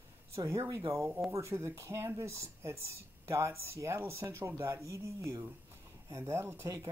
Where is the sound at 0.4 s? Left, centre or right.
Right.